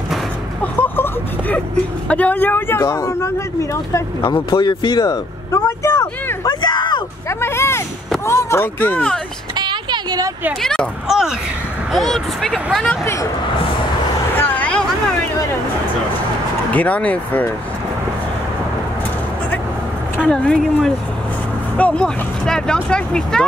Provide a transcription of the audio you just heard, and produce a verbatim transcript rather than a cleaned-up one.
Oh, no, no, no, no, no, don't touch me, don't touch me. I'm gonna pull your feet up. No, watch out! Here. Watch out! Grab my hand! Oh my Fucking. gosh! Hey, I can't get up there. Get up! Oh, oh, just freaking run up it. Uh, I don't, I'm not ready to wait. Get on it first. I know, let me get more. Oh, more. Stop, don't touch me. Stop.